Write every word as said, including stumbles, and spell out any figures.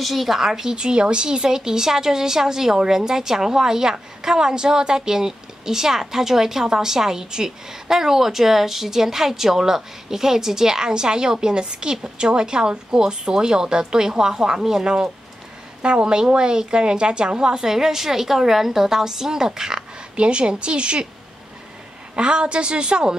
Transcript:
这是一个 R P G 游戏，所以底下就是像是有人在讲话一样。看完之后再点一下，它就会跳到下一句。那如果觉得时间太久了，也可以直接按下右边的 Skip，就会跳过所有的对话画面哦。那我们因为跟人家讲话，所以认识了一个人，得到新的卡，点选继续。然后这是算我们。